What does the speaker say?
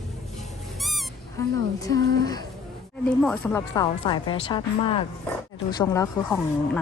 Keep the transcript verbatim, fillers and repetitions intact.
ฮัลโหลจ้า อันนี้เหมาะสำหรับสาวสายแฟชั่นมากแต่ดูทรงแล้วคือของ